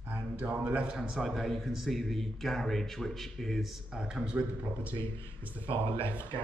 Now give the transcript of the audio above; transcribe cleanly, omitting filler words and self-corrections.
And on the left-hand side there, you can see the garage, which is comes with the property. It's the far left garage.